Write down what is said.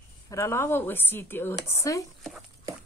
رلاوو أسۍ یہِ تہِ أتھۍ سۭتۍ۔